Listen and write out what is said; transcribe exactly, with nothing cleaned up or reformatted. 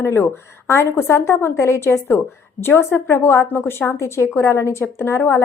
ఆయనకు సంతాపం తెలియజేస్తూ జోసెఫ్ ప్రభు ఆత్మకు శాంతి చేకూరాలని చెప్తున్నారు.